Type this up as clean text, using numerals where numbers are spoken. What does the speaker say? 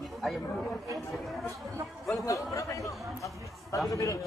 Ayam. Boleh, boleh.